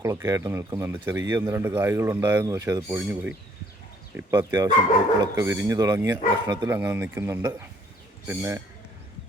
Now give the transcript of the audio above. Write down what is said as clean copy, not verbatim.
പൂക്കളൊക്കെ ആയിട്ട് നിൽക്കുന്നുണ്ട്. ചെറിയ ഒന്ന് രണ്ട് കായ്കളുണ്ടായിരുന്നു, പക്ഷേ അത് പൊഴിഞ്ഞു പോയി. ഇപ്പം അത്യാവശ്യം പൂക്കളൊക്കെ വിരിഞ്ഞു തുടങ്ങിയ ലക്ഷണത്തിൽ അങ്ങനെ നിൽക്കുന്നുണ്ട്. പിന്നെ.